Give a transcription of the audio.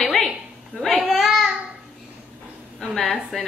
Wait, wait, wait, wait. A mess, I